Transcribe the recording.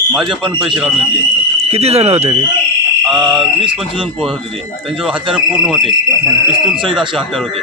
माझे पण पैसे काढून घेतले. किती जण होते ते? 20-25 जण पोहोच होते ते. त्यांच्यावर हत्यारं पूर्ण होते, पिस्तूल सहित असे हत्यार होते.